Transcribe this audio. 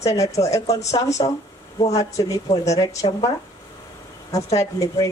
Senator Ekon Samson, who had to leave for the Red Chamber after deliberation.